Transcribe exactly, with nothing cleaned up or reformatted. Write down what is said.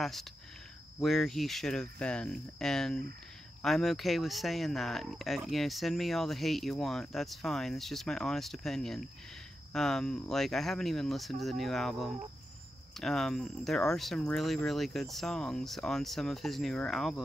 Where he should have been. And I'm okay with saying that. Uh, you know, send me all the hate you want. That's fine. It's just my honest opinion. Um, like, I haven't even listened to the new album. Um, there are some really, really good songs on some of his newer albums.